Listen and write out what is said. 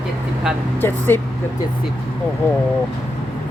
70 คัน 70 เกือบ70 โอ้โห